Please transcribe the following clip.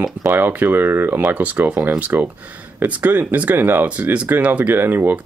Binocular microscope from AmScope. It's good. It's good enough. It's good enough to get any work